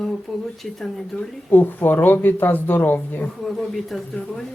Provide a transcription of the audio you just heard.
Благополуччі та недолі, У хворобі та здоров'ї. У хворобі та здоров'ї.